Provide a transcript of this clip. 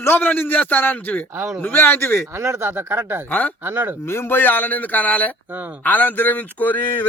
లోపల నేను చేస్తానా అంటివి. అవును. నువ్వే అంటివి. అన్నాడు తాత, కరెక్ట్ అది. ఆ? అన్నాడు. మేము పోయి వాళ్ళని ఎందుకు అనాలే? వాళ్ళని తిరమించుకొని.